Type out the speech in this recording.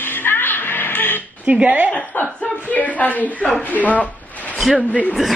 Do you get it? So cute, honey. So cute. Well, she doesn't think it's as